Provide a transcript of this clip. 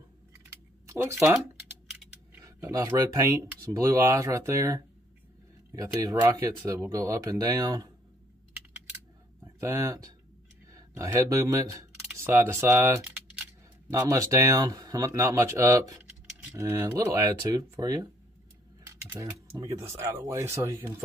Looks fine. Got nice red paint, some blue eyes right there. You got these rockets that will go up and down like that. Now head movement, side to side. Not much down, not much up. And a little attitude for you. Right there. Let me get this out of the way so you can